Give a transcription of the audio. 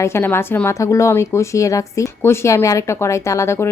এখানে মাছের মাথাগুলো আমি কষিয়ে রাখছি, কষিয়ে আমি আরেকটা কড়াইতে আলাদা করে।